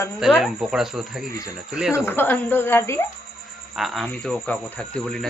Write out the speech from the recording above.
তাহলে বকরা শুধু থাকি কিছু না, চলে যেতে বলো। গন্ধ গা দিয়ে। আমি তো কাকু থাকতে বলি না।